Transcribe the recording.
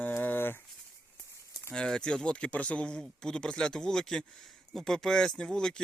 Ці отводки буду переселяти вулики. Ну, ППСні вулики.